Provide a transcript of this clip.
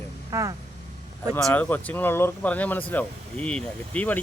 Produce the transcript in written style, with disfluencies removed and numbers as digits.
ആ. അത് കൊച്ചുങ്ങളുള്ളവർക്ക് പറഞ്ഞാൽ മനസ്സിലാവും. ഈ നെഗറ്റീവ്.